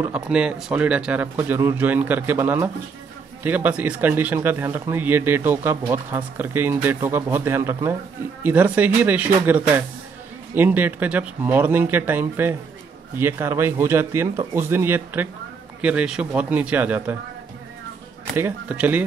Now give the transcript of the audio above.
अपने solid HRF को ज़रूर ज्वाइन करके बनाना, ठीक है। बस इस कंडीशन का ध्यान रखना, ये डेटों का बहुत खास करके इन डेटों का बहुत ध्यान रखना है। इधर से ही रेशियो गिरता है, इन डेट पे जब मॉर्निंग के टाइम पे ये कार्रवाई हो जाती है ना, तो उस दिन ये ट्रिक के रेशियो बहुत नीचे आ जाता है, ठीक है। तो चलिए।